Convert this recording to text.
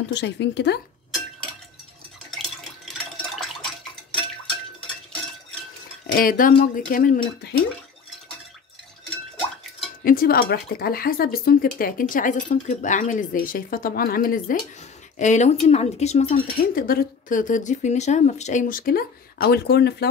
انتوا شايفين كده. ده مج كامل من الطحين. انت بقى براحتك على حسب السمك بتاعك، انت عايزه السمك يبقى عامل إزاي، شايفاه طبعا عامل إزاي. لو انت ما عندكيش مثلا طحين تقدري تضيفي نشا، ما فيش اي مشكلة، أو ال corn flour.